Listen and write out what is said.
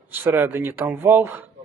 Всередині там вал.